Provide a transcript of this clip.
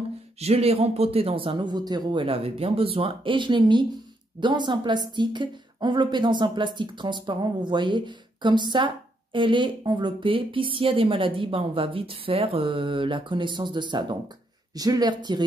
Je l'ai rempotée dans un nouveau terreau, elle avait bien besoin, et je l'ai mis dans un plastique, enveloppé dans un plastique transparent, vous voyez, comme ça, elle est enveloppée. Puis s'il y a des maladies, ben, on va vite faire la connaissance de ça. Donc, je l'ai retirée.